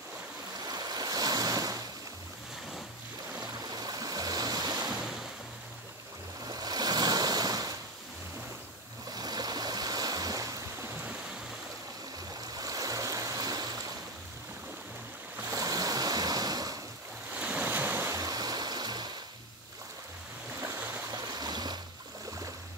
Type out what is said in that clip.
(no speech)